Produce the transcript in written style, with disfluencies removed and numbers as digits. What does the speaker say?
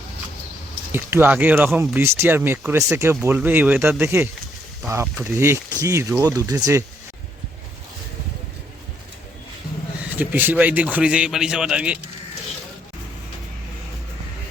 একটু আগে ওরকম বৃষ্টি আর মেঘ করে এসছে, কেউ বলবে এই ওয়েদার দেখে? বাপরে কি রোদ উঠেছে। একটু পিসির বাড়িতে ঘুরে যাই বাড়ি যাওয়ার আগে।